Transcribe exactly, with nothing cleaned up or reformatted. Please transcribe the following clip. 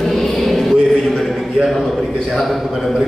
Ibu Evi juga demikian, Allah beri kesehatan kepada mereka.